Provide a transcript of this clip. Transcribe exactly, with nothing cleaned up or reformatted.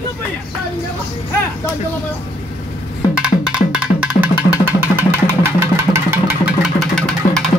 பையன். இங்க வா. இங்க வா.